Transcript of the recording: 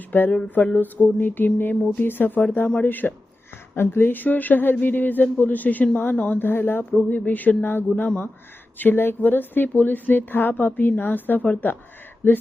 Parole furlough સ્કોડની ટીમને મોટી સફળતા મળી છે. અંકલેશ્વર શહેર B division police સ્ટેશનમાં નોંધાયેલા પ્રોહિબિશનના ગુનામાં છેલ્લા એક વર્ષથી પોલીસને થાપ આપી નાસતા ફરતા.